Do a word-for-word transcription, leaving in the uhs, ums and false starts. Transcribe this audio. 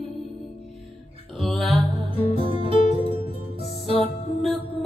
Là giọt nước.